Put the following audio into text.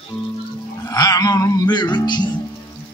I'm an American.